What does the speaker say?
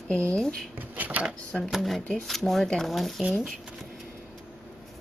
Inch, about something like this, smaller than 1 inch.